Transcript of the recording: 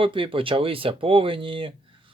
Почалися повені.